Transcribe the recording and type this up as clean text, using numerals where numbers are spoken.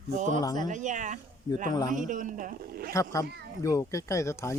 อยู่ตรงหลัง ศาลายา อยู่ตรงหลัง มหิดลเหรอ ครับครับอยู่ใกล้ๆสถานี